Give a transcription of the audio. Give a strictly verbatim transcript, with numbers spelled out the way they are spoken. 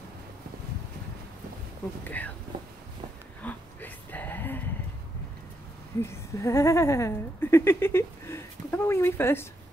Good girl. Who's there? Who's there? Have a wee wee first.